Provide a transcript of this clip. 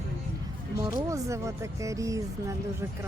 Морозиво таке різне, дуже красиве.